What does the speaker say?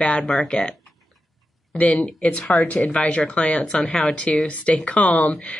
bad market, then it's hard to advise your clients on how to stay calm.